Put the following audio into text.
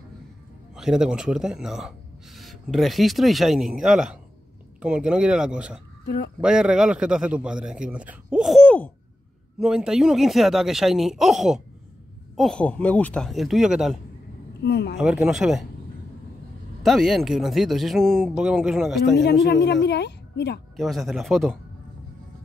Imagínate con suerte. No. Registro y Shining. ¡Hala! Como el que no quiere la cosa. Pero... Vaya regalos que te hace tu padre. ¡Ojo! 91-15 de ataque, Shiny. ¡Ojo! ¡Ojo! Me gusta. ¿Y el tuyo qué tal? Muy mal. A ver, que no se ve. Está bien, Quironcito. Si es un Pokémon que es una castaña. Pero mira, mira, mira, mira, mira. ¿Qué vas a hacer? ¿La foto?